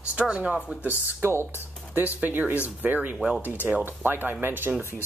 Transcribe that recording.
Starting off with the sculpt, this figure is very well detailed. Like I mentioned a few